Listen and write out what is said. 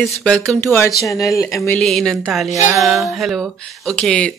Welcome to our channel Emily in Antalya. Hello. Okay,